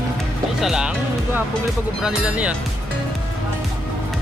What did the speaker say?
Ay, isa lang. Gwapo gali pag-ubra nila niya.